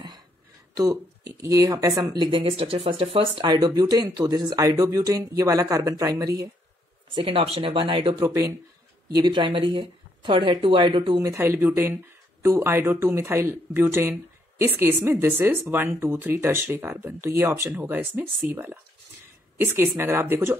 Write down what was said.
तो ये हम ऐसा लिख देंगे स्ट्रक्चर। फर्स्ट है फर्स्ट आइडोब्यूटेन, तो this is isobutane, ये वाला कार्बन प्राइमरी है। सेकंड ऑप्शन है 1 आइडोप्रोपेन, ये भी प्राइमरी है। थर्ड है 2 iodo 2 methyl butane, 2 iodo 2 methyl butane. इस केस में this is 1 2 3 tertiary carbon, तो ये ऑप्शन होगा इसमें सी वाला। इस केस में अगर आप देखो जो